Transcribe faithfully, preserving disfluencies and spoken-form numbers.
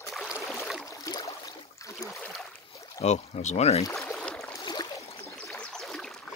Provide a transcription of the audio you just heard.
Oh, I was wondering.